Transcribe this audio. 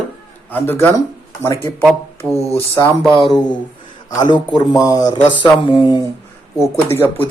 అందుకను మనకి పప్పు, సాంబారు, ఆలు కుర్మా, రసము, ఓ కొద్దిగా.